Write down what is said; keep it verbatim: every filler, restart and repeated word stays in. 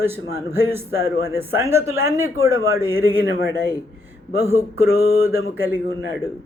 అనుభవిస్తారు అనే సంగతులన్నీ కూడా వాడు ఎరిగినవాడై బహుక్రోధము కలిగి ఉన్నాడు.